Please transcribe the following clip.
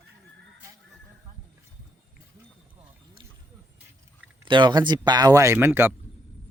แต่ว่าคันสิปาไว้มันก็